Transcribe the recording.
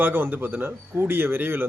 வந்து பார்த்தீங்கன்னா கூடிய விரைவில்.